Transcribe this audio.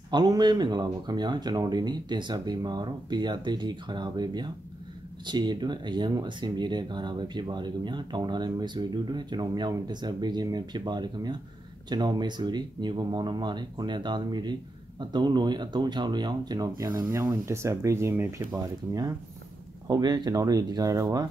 အားလုံးပဲမင်္ဂလာပါခင်ဗျာ။ကျွန်တော်ဒီနေ့တင်ဆက်ပေးမှာတော့ပေယသိဋ္ဌိခါရာပဲဗျာ။အခြေအတွက်အရန်ကိုအဆင်ပြေတဲ့ဂါထာပဲဖြစ်ပါတယ်ခင်ဗျာ။တောင်းထားတဲ့မိတ်ဆွေတို့အတွက်ကျွန်တော်မျှဝေတင်ဆက်ပေးခြင်းပဲဖြစ်ပါတယ်ခင်ဗျာ။ကျွန်တော်မိတ်ဆွေတွေညီကိုမောင်နှမတွေခုနှစ်သားသမီးတွေအသုံးလိုရင်အသုံးချလို့ရအောင်ကျွန်တော်ပြန်လည်မျှဝေတင်ဆက်ပေးခြင်းပဲဖြစ်ပါတယ်ခင်ဗျာ။ဟုတ်ကဲ့ကျွန်တော်တို့ဒီခါတော့